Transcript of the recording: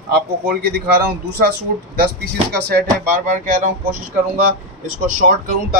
आपको खोल के दिखा रहा हूँ। दूसरा सूट 10 पीसेस का सेट है। बार बार कह रहा हूँ, कोशिश करूंगा इसको शॉर्ट करूं।